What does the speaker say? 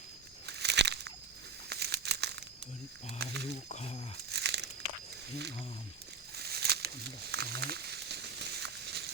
เดินป่ายูคา สวยงาม ชมดอกไม้